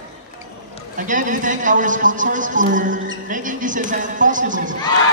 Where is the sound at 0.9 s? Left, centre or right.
Right.